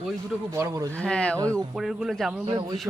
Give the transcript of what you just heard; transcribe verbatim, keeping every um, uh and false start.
ওই দুটো খুব বড় বড়। হ্যাঁ, ওই উপরের গুলো জামরুলগুলো। ওই।